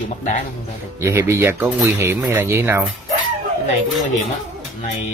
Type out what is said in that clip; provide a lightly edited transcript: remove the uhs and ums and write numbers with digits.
Mất đá nó không ra được. Vậy thì bây giờ có nguy hiểm hay là như thế nào? Cái này cũng nguy hiểm á. Này.